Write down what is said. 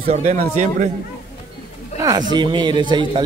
Se ordenan siempre. Ah, sí, mire, ahí está.